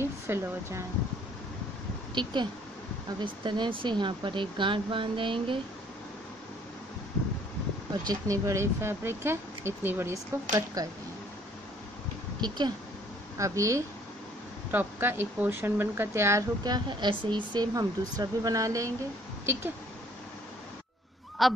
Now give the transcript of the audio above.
Fill हो जाए। ठीक है, अब इस तरह से यहाँ पर एक गांठ बांध देंगे और जितनी बड़ी फैब्रिक है इतनी बड़ी इसको कट कर देंगे। ठीक है, अब ये टॉप का एक पोर्शन बनकर तैयार हो गया है। ऐसे ही सेम हम दूसरा भी बना लेंगे। ठीक है, अब।